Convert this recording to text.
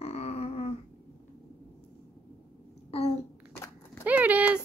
There it is.